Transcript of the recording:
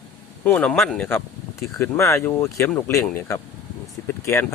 หูน้ำมันนี่ครับที่ขึ้นมาอยู่เข็มลูกเลี้ยงนี่ครับนี่สิเป็นแกน